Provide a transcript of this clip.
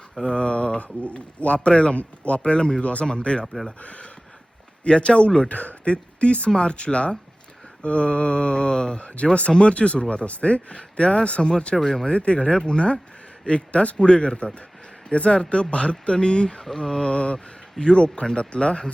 वापरायला वापरायला मिळतो असं म्हणता येईल आपल्याला. याच्या उलट ते 30 मार्चला जेव्हा समरची सुरुवात असते, त्या समरच्या वेळेमध्ये ते घड्याळ पुन्हा एक तास पुढे करतात. याचा अर्थ भारत आणि युरोप खंडातला.